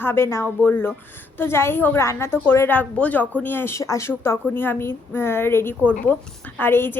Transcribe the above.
খাবে না, ও বললো। তো যাই হোক, রান্না তো করে রাখবো, যখনই আসুক তখনই আমি রেডি করব। আর এই যে।